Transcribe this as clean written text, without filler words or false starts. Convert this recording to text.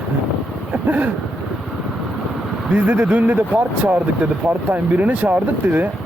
Biz dedi dün dedi part çağırdık dedi. Part time birini çağırdık dedi.